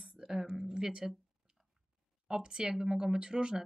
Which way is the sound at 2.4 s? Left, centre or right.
Right.